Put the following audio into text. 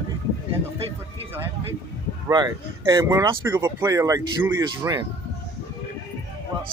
And the paper piece, I had paper. Right. And when I speak of a player like Julius Rand, Well,